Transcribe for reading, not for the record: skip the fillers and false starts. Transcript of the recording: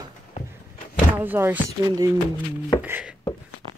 How's our spending?